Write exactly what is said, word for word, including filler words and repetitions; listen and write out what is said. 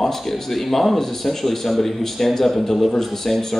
Mosque is. The imam is essentially somebody who stands up and delivers the same sermon.